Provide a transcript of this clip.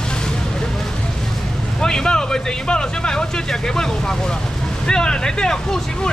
我羊肉袂济，羊肉就小卖，我少食加买500块啦。这个内底有顾师傅。